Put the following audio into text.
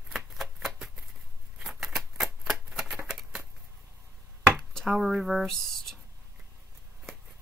Tower reversed.